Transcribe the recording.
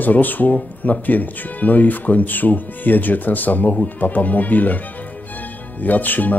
Wzrosło napięcie. No i w końcu jedzie ten samochód Papamobile. Ja trzymałem.